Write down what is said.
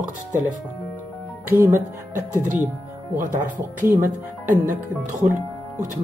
في التليفون، قيمة التدريب، وغتعرفوا قيمة أنك تدخل.